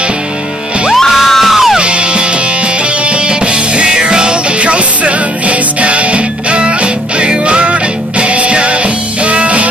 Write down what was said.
He rolled the coaster, he's got early warning, he's got.